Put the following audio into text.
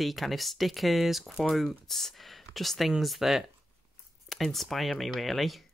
Kind of stickers, quotes, just things that inspire me really.